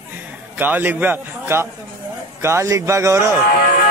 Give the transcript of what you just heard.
का लिखबा, का लिखबा गौरव?